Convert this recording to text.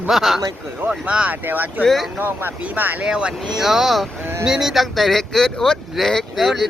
มา ไม่เคยโอนมา แต่ว่าชวนน้องๆ มาปีมาแล้ววันนี้ อ๋อ นี่ตั้งแต่เด็กเกิดโอนเด็ก